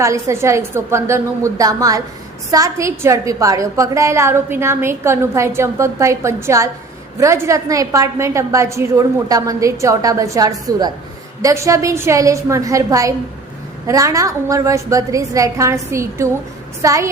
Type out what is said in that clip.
40,115નો મુદ્દામાલ સાથે ઝડપી પાડ્યો. પકડાયેલા આરોપી નામે કનુભાઈ ચંપકભાઈ પંચાલ, વ્રજરત્ન એપાર્ટમેન્ટ, અંબાજી રોડ, મોટા મંદિર, ચૌટા બજાર, સુરત. દક્ષાબેન શૈલેષ મનહરભાઈ રાણા, ઉંમર વર્ષ 32, રહેઠાણ C2, Sai.